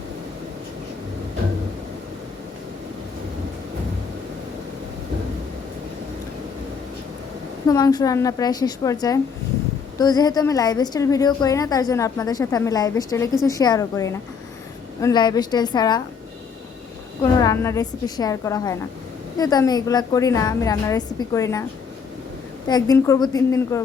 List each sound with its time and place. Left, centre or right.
7.7 s a woman's voice: centre
17.4 s a woman's voice: centre
22.7 s a woman's voice: centre